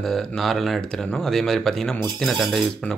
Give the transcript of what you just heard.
அந்த நாரெல்லாம் எடுத்துடணும். அதே மாதிரி பார்த்திங்கன்னா முத்தின தண்டை யூஸ் பண்ண.